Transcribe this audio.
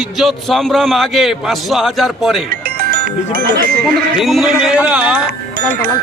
ইজ্জত সম্ভ্রম আগে, 500,000 পরে। হিন্দু মেয়েরা।